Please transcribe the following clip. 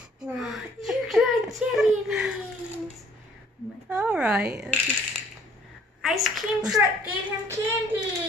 You got jelly beans. All right. Ice cream truck gave him candy.